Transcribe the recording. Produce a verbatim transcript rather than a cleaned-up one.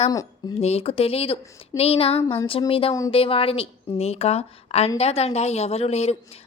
నీకు తెలీదు, నేనా మంచం మీద ఉండేవాడిని, నీకా అండాదండా ఎవరూ లేరు.